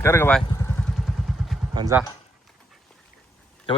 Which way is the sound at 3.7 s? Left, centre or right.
Centre.